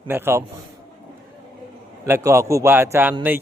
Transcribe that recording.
นะครับ แล้วก็ครูบาอาจารย์ใน